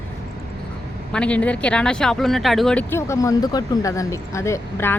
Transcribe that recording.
మనకి ఇంటి దగ్గర కిరాణా షాపులు ఉన్నట్టు అడుగడుక్కి ఒక మందు కొట్టు ఉంటుందండి. అదే.